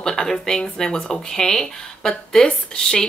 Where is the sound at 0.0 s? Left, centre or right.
Centre.